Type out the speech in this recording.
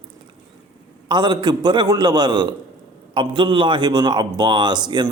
அதற்கு பிறகுள்ளவர் அப்துல்லாஹிபின் அப்பாஸ்.